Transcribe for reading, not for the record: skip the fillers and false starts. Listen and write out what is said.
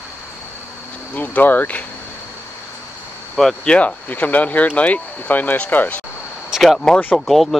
A little dark. But yeah, you come down here at night, you find nice cars. It's got Marshall Goldman.